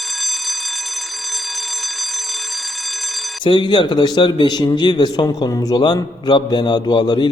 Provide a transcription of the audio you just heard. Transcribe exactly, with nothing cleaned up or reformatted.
Sevgili arkadaşlar, beşinci ve son konumuz olan Rabbena duaları.